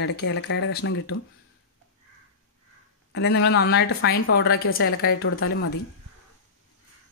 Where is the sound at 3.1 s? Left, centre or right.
Left.